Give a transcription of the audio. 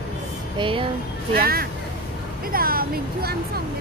Cái gì ạ? Bây giờ mình chưa ăn xong.